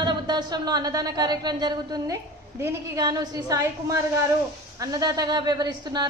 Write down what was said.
వృద్ధాశ్రమంలో అన్నదాన కార్యక్రమం జరుగుతుంది. దీనికి గాను శ్రీ సాయి కుమార్ గారు అన్నదాతగా వివరిస్తున్నారు.